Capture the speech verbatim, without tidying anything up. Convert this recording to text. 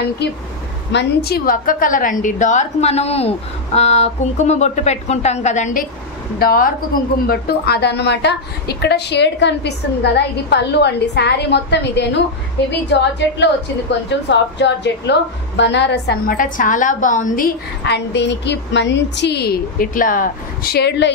మనకి మంచి వక్క కలర్ అండి. డార్క్ మనము కుంకుమ బొట్టు పెట్టుకుంటాం కదండి, డార్క్ కుంకుమ బొట్టు అదనమాట. ఇక్కడ షేడ్ కనిపిస్తుంది కదా, ఇది పళ్ళు అండి. శారీ మొత్తం ఇదేను. హెవీ జార్జెట్ లో వచ్చింది, కొంచెం సాఫ్ట్ జార్జెట్ లో బనారస్ అన్నమాట. చాలా బాగుంది. అండ్ దీనికి మంచి ఇట్లా షేడ్ లో.